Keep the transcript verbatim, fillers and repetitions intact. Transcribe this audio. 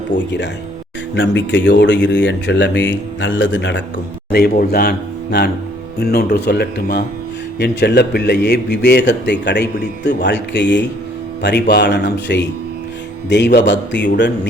போகிறாய். நம்பிக்கையோடு இரு என் செல்லமே, நல்லது நடக்கும். அதேபோல்தான் நான் இன்னொன்று சொல்லட்டுமா? என் செல்லப்பிள்ளையே, விவேகத்தை கடைபிடித்து வாழ்க்கையை பரிபாலனம் செய். தெய்வ பக்தியுடன்.